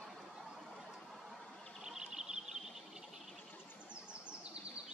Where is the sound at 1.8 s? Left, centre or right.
Centre.